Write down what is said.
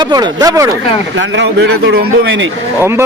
പോണു, ഇതാ പോണു. രണ്ടര വീടത്തോട് 9 മീന്. 9.